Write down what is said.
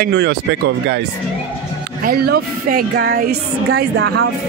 I know your spec of guys. I love fair guys, guys that have